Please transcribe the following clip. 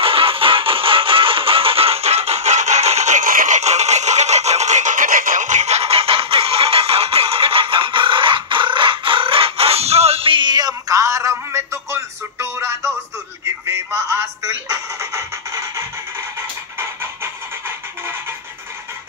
Control బియ్యం కారం మెతుకుల్ చుట్టూరా దోస్తుల్ గివ్వే మా ఆస్తుల్.